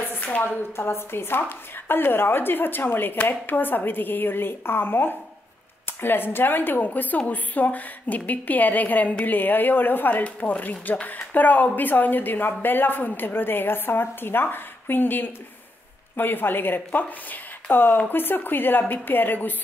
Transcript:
Ho sistemato tutta la spesa. Allora, oggi facciamo le crepe, sapete che io le amo. Allora, sinceramente con questo gusto di BPR creme brûlée io volevo fare il porridge, però ho bisogno di una bella fonte proteica stamattina, quindi voglio fare le crepe. Questo qui della BPR gusto.